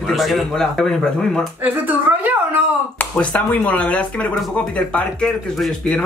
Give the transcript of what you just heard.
Peter Parker me mola. Me parece muy mono. ¿Es de tu rollo o no? Pues está muy mono, la verdad es que me recuerda un poco a Peter Parker, que es rollo Spider-Man.